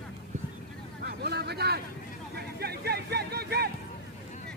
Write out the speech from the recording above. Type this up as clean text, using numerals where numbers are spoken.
Bola Fajar.